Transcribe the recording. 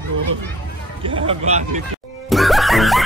क्या बात है।